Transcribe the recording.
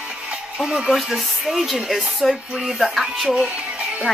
Oh my gosh, the staging is so pretty. The actual,